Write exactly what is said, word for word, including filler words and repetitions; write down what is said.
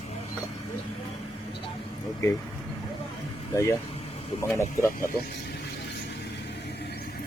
Okay. Daya, yung mga nag-truck na to.